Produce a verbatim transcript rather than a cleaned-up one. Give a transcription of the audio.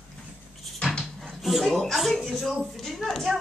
I think, I think you told, did you not tell?